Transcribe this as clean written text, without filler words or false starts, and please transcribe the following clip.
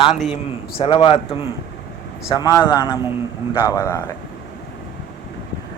சாந்தியும் செலவாத்தும் சமாதானமும் உண்டாவதாக.